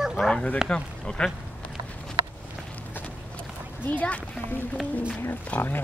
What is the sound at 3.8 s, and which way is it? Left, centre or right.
Speech, left.